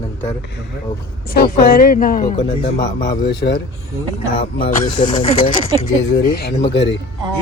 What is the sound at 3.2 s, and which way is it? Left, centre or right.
Speech, left.